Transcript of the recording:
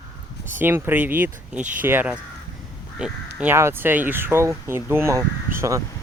Всім привіт іще раз. Я оце йшов і думав, що.